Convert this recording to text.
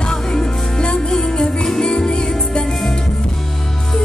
I'm loving every minute spent with you.